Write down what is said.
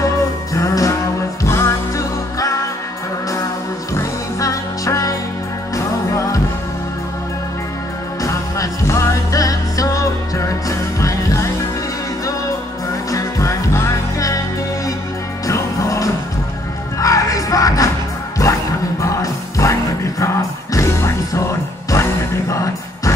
Soldier, I was born to conquer, I was raised and trained for war. I'm a Spartan soldier till my life is over, till my heart can beat no more. I be Spartan, fight for me born, fight for me from, live by the sword, fight for me gun.